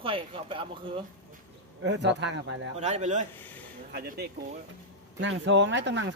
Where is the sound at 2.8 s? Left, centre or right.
Right.